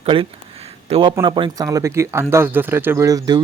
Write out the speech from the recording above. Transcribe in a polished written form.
कळेल, तेव्हा आपण एक चांगल्यापैकी अंदाज दसऱ्याच्या वेळेस देऊ.